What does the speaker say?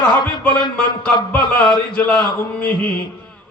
হাবিব বলেন, মান কাব্বালা রিজলা উম্মিহি।